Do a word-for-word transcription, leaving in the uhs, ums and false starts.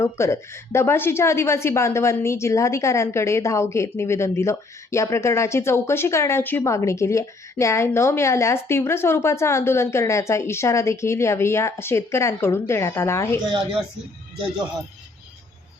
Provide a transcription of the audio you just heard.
आरोप करत दबाशीच्या आदिवासी बांधवांनी जिल्हाधिकाऱ्यांकडे धाव घेत निवेदन दिलं. या प्रकरणाची चौकशी करण्याची मागणी केली आहे. न्याय न मिळाल्यास तीव्र स्वरूपाचं आंदोलन करण्याचा इशारा देखील यावेळी या शेतकऱ्यांकडून देण्यात आला आहे. जय आदिवासी, जय जोहार.